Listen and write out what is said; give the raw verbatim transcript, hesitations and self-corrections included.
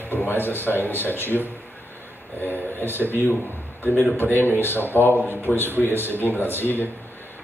Por mais essa iniciativa. É, recebi o primeiro prêmio em São Paulo, depois fui receber em Brasília.